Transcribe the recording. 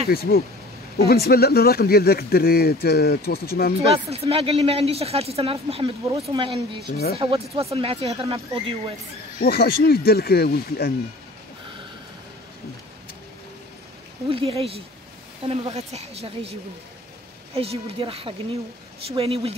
فيسبوك. وبالنسبة للرقم ديال ذاك الدري تواصلت معاه من بعد؟ تواصلت معاه، قال لي ما عنديش خالتي، تنعرف محمد بروس وما عنديش، بصح هو تتواصل معاه، تيهضر معاه بالاوديوات. واخا، شنو يدار لك ولدك الآن؟ ولدي غيجي، أنا ما باغا حتى حاجة، غيجي ولدي، غيجي ولدي، راه حرقني وشواني ولدي.